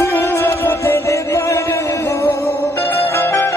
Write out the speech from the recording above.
जब दिल बड़ हो।